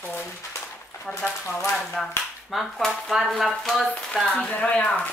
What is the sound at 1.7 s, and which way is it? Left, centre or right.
Speech, centre.